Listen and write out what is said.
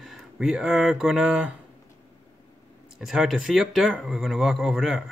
We are gonna... It's hard to see up there. We're gonna walk over there.